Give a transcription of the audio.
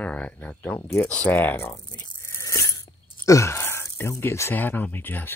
All right, now don't get sad on me. Ugh, don't get sad on me, Jesse.